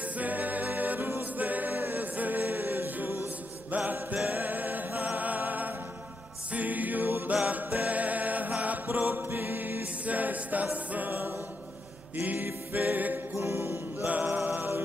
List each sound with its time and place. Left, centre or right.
0.0 s a capella: right
3.7 s music: right
13.4 s music: right
14.0 s music: right